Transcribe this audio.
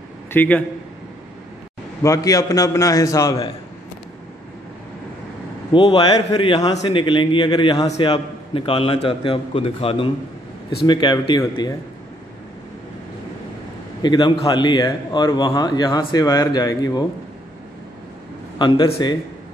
ठीक है। बाकी अपना अपना हिसाब है। वो वायर फिर यहाँ से निकलेंगी। अगर यहाँ से आप निकालना चाहते हो, आपको दिखा दूँ, इसमें कैविटी होती है, एकदम खाली है, और वहाँ यहाँ से वायर जाएगी वो अंदर से।